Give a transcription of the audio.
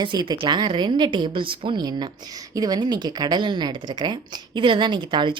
சேர்த்துக்கலாம். 2 table spoon எண்ணெய். இது வந்து இன்றைக்கி கடலெண்ணெய் எடுத்துருக்கிறேன். இதில் தான் இன்றைக்கி தாளிச்சு.